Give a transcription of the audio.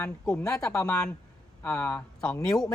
กลุ่มน่าจะประมาณ2 นิ้ว